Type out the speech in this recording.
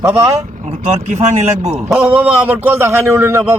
বাবা। তোর কি ফানি লাগবো? ও বাবা, আমার কলটা হানি উঠে না বাবা।